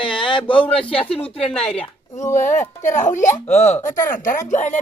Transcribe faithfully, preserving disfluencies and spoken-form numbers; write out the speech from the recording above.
એ બહુ રશિયા છે ને ઉતરે ના રહ્યા. ઓવે, તે રાહુલ લે. હા. અત્યારે અંધારા જો. એટલે.